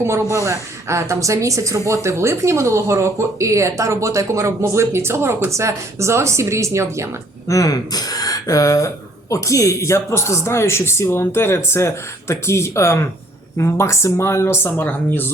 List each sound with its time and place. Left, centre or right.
0.3 s speech: right
7.4 s speech: left